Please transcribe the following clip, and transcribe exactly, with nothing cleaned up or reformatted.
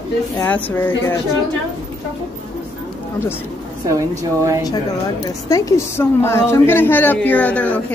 Yeah, that's very good. I'll just So enjoy. Chug a lug this. Thank you so much. I'm going to Oh, thank head up your other location.